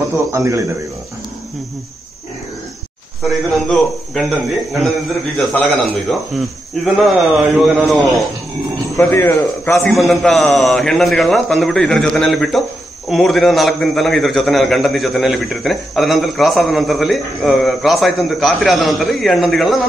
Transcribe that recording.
ಮತ್ತು ಹಂದಿಗಳಿದ್ದಾವೆ ಇವಾಗ. ಸರ್, ಇದು ನಂದು ಗಂಡಂದಿ. ಗಂಡಂದಿ ಅಂದ್ರೆ ಬೀಜ ಸಲಗ ನಂದು ಇದು. ಇದನ್ನ ಇವಾಗ ನಾನು ಪ್ರತಿ ಕ್ರಾಸಿಗೆ ಬಂದಂತ ಹೆಣ್ಣಂದಿಗಳನ್ನ ತಂದುಬಿಟ್ಟು ಇದರ ಜೊತೆನಲ್ಲಿ ಬಿಟ್ಟು 3 ದಿನ 4 ದಿನ ತನಕ ಇದರ ಜೊತೆ ಗಂಡಂದಿ ಜೊತೆನಲ್ಲಿ ಬಿಟ್ಟಿರ್ತೇನೆ. ಅದರ ನಂತರ ಕ್ರಾಸ್ ಆದ ನಂತರದಲ್ಲಿ, ಕ್ರಾಸ್ ಆಯ್ತು ಅಂತ ಖಾತ್ರಿ ಆದ ನಂತರ ಈ ಹೆಣ್ಣಂದಿಗಳನ್ನ ನಾನು.